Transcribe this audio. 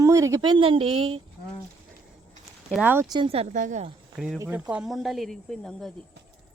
ఇరిగిపోయిందండి. ఎలా వచ్చింది సరదాగా. ఇక్కడ కొమ్మ ఉండాలి, ఇరిగిపోయింది అంగది.